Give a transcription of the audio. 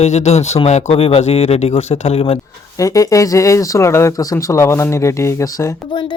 এই যে দেখুন সুমাইয়া কবি বাজি রেডি করছে থালির মধ্যে। এই যে চুলাটা দেখতেছেন, চুলা বানানি রেডি হয়ে গেছে। বন্ধু।